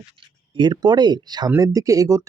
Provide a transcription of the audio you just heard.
এরপরে সামনের দিকে এগোতে।